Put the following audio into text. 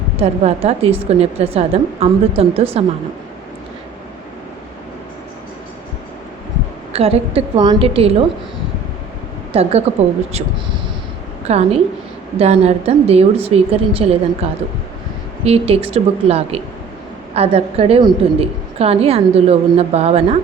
తర్వాత తీసుకునే ప్రసాదం అమృతంతో సమానం. కరెక్ట్ క్వాంటిటీలో తగ్గకపోవచ్చు, కానీ దాని అర్థం దేవుడు స్వీకరించలేదని కాదు. ఈ టెక్స్ట్ బుక్ లాగే, అదక్కడే ఉంటుంది, కానీ అందులో ఉన్న భావన.